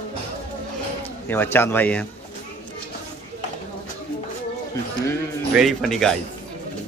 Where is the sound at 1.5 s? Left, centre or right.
Centre.